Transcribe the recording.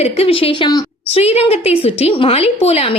விசேஷம். ஸ்ரீரங்கத்தை சுற்றி மாலை போல.